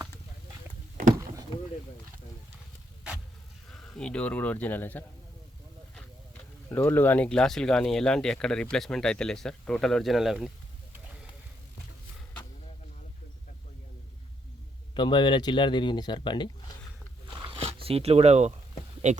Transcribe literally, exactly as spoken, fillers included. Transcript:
ఈ డోర్ కూడా ఒరిజినలే సార్. డోర్లు కానీ గ్లాసులు కానీ ఎలాంటి ఎక్కడ రీప్లేస్మెంట్ అయితే లేదు sir. Total original ఉంది. తొంభై వేల చిల్లర తిరిగింది సార్ బండి. సీట్లు కూడా ఎక్స్.